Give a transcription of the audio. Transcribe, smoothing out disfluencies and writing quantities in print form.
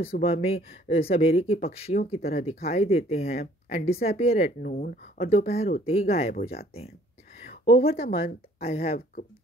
सुबह में सवेरे के पक्षियों की तरह दिखाई देते हैं, and disappear at noon, और दोपहर होते ही गायब हो जाते हैं। Over the month I have